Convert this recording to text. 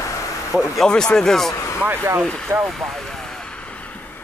But obviously there's... Might be able to tell by...